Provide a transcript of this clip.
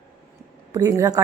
புரியுதுங்களா?